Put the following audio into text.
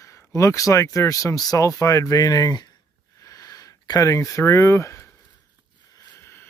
Looks like there's some sulfide veining cutting through.